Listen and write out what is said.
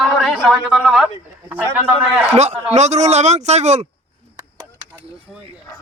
সবাইকে ধন্যবাদ। নজরুল এবং সাইফুল।